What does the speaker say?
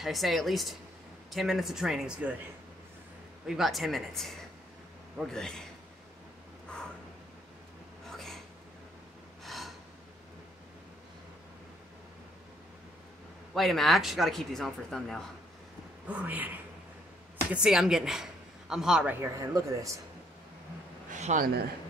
I say at least 10 minutes of training is good. We've got 10 minutes. We're good. Okay. Wait a minute, I actually got to keep these on for a thumbnail. Oh, man. As you can see, I'm hot right here, and look at this. Hold on a minute.